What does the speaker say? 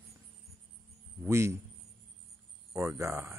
We are God.